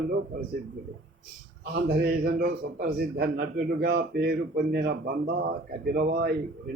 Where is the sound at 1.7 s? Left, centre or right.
Right.